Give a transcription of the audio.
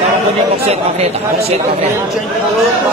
បងប្អូនយើងបុកសៀទាំងអស់គ្នាតោះបុកសៀទាំងអស់គ្នា។